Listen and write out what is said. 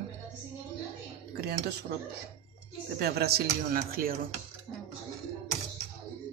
Κρύαν το σουρόπι. Πρέπει να βράσει λίγο να χλιαρό.